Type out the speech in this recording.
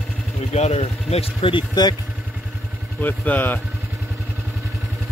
We've got her mixed pretty thick with